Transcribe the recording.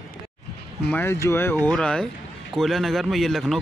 Match जो है हो रहा है कोयला नगर में, ये लखनऊ।